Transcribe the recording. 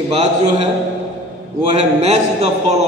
बाद जो है वो है match the following.